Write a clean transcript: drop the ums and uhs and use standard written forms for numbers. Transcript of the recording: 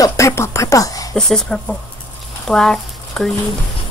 Purple, purple. This is purple. Black, green.